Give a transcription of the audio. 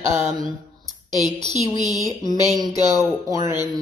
A kiwi, mango, orange.